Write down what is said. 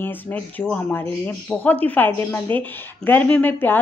इसमें, जो हमारे लिए बहुत ही फ़ायदेमंद है। गर्मी में प्यास।